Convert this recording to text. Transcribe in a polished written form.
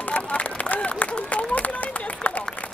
本当面白いんですけど。